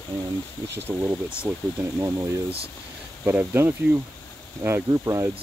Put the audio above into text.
and it's just a little bit slicker than it normally is. But I've done a few group rides.